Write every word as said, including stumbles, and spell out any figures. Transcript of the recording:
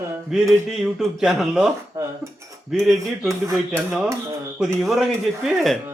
Bireddy YouTube ఛానల్లో Bireddy twenty by ten కొద్దిగా వివరంగా చెప్పి.